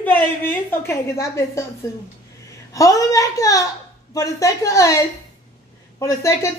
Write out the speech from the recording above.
Baby, it's okay, because I messed up too. Hold it back up for the sake of us, for the sake of